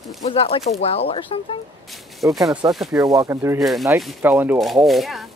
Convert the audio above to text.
Was that like a well or something? It would kind of suck if you were walking through here at night and fell into a hole. Yeah.